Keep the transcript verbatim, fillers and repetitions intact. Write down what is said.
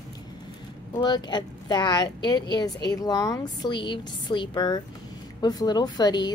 Look at that. It is a long sleeved sleeper with little footies.